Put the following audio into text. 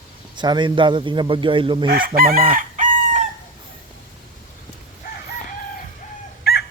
Sana yung darating na bagyo ay lumihis naman na.